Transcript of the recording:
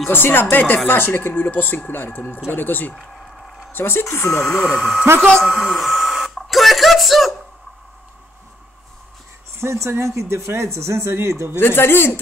Così la beta è facile che lui lo possa inculare con un culone così. Siamo a 7 su 9, nuovo record. Ma cosa? Come cazzo? Senza neanche interferenza, senza niente, ovviamente. Senza niente.